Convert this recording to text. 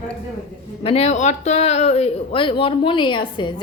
মানে ওর তো ওর মনেই আছে।